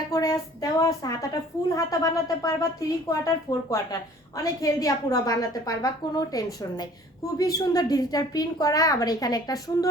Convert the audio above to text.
করে দেওয়া আছে। হাতাটা ফুল হাতা বানাতে পারবা, 3 কোয়ার্টার 4 কোয়ার্টার, অনেক হেলদি আপুরা বানাতে পারবা, কোনো টেনশন নাই। খুবই সুন্দর ডিজিটাল প্রিন্ট করা। আবার এখানে একটা সুন্দর।